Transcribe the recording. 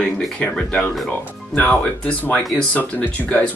The camera down at all. Now, if this mic is something that you guys